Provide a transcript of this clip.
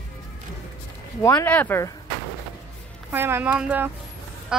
One ever. Oh yeah, my mom though.